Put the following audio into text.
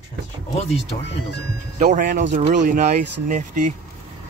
Oh, these door handles are interesting. Door handles are really nice and nifty.